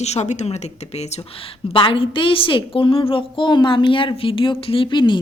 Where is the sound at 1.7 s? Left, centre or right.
Left.